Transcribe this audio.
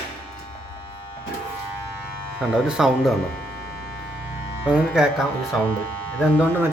കണ്ടോ, ഒരു സൗണ്ട് കണ്ടോ? അപ്പോൾ നിങ്ങൾക്ക് കേൾക്കാം ഈ സൗണ്ട്. ഇതെന്തുകൊണ്ടെന്ന്.